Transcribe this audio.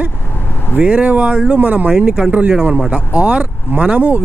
వేరే వాళ్ళు మన మైండ్ని కంట్రోల్ చేయడం అనమాట. ఆర్ మనము.